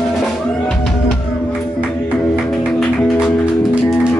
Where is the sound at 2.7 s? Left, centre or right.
Centre.